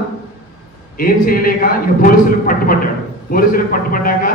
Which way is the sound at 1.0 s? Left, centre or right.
Left.